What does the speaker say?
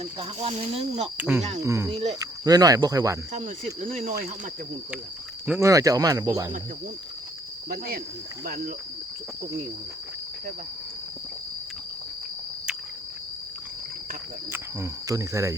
มันก็ฮักหวานหน่อยนึงเนาะ ย่างนี่แหละ หน่วยน้อยบ่ค่อยหวาน 3 หน่วย 10 แล้วหน่วยน้อยเฮามาจากหุ่นก่อนล่ะ หน่วยน้อยจะเอามาน่ะบ่หวาน มาจากหุ่น บ้านแอน บ้านกกงิ้ว ใช่ปะ คักแบบนี้ ตัวนี้ใส่ได้